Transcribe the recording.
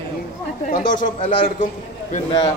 സന്തോഷം എല്ലാവർക്കും. പിന്നെ.